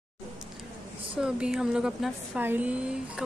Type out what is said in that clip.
सो अभी हम लोग अपना फाइल।